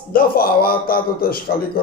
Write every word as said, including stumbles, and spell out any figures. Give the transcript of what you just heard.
দফা আওয়া তাতো তেশখালি।